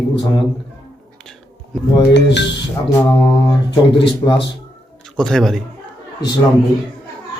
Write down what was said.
সামাদ। বয়স আপনার আমার 34 প্লাস। কোথায় বাড়ি? ইসলামপুর।